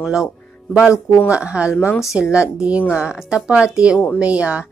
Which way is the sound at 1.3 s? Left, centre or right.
Right.